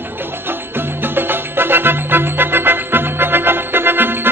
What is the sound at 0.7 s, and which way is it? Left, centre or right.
Music, right.